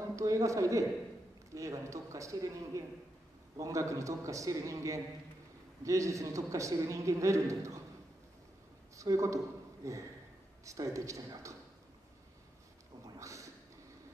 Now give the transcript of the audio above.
関東映画祭で映画に特化している人間、音楽に特化している人間、芸術に特化している人間がいるんだと、そういうことを伝えていきたいなと思います。